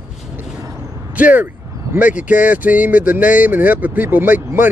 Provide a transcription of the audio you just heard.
Jerry, Make It Cash Team is the name and helping people make money.